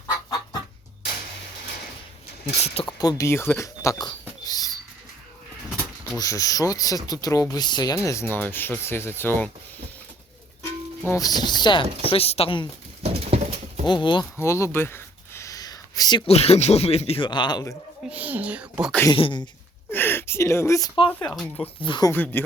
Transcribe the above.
Ну, це так побігли. Так. Боже, що це тут робиться? Я не знаю, що це із-за цього. О, все, щось там. Ого, голуби. Всі кури повибігали. Поки всі лягли спати, а повибігали.